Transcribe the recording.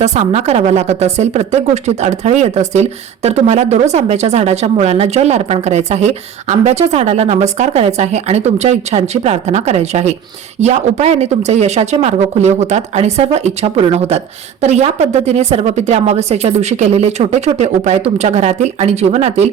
सामना करावा लागत असेल, प्रत्येक गोष्टीत अडथळे येत असतील, तर तुम्हाला दररोज आंब्याच्या झाडाच्या मुळांना जल अर्पण करायचं आहे, आंब्याच्या झाडाला नमस्कार करायचा आहे आणि तुमच्या इच्छांची प्रार्थना करायची आहे. या उपायाने तुमचे यशाचे मार्ग खुले होतात आणि सर्व इच्छा पूर्ण होतात. तर या पद्धतीने सर्व पितृ अमावस्येच्या दिवशी केलेले छोटे छोटे उपाय तुमच्या घरातील आणि जीवनातील.